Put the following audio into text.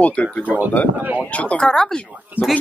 Работает у него, да? Но он что-то Корабль?